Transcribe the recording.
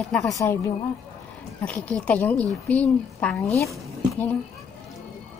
Naka-side view ka. Nakikita yung ipin. Pangit. Yan o.